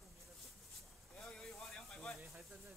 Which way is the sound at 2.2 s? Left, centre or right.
Centre.